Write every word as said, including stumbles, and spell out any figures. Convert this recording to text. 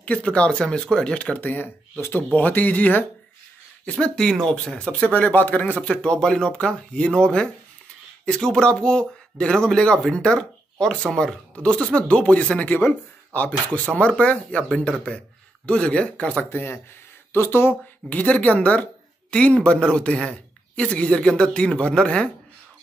किस प्रकार से हम इसको एडजस्ट करते हैं। दोस्तों बहुत ही ईजी है। इसमें तीन नॉब्स हैं। सबसे पहले बात करेंगे सबसे टॉप वाली नॉब का। ये नॉब है, इसके ऊपर आपको देखने को मिलेगा विंटर और समर। तो दोस्तों इसमें दो पोजीशन है केवल, आप इसको समर पे या विंटर पे दो जगह कर सकते हैं। दोस्तों गीजर के अंदर तीन बर्नर होते हैं। इस गीजर के अंदर तीन बर्नर हैं।